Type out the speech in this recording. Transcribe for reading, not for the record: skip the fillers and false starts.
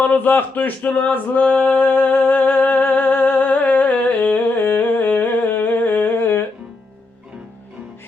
Uzak düştü nazlı.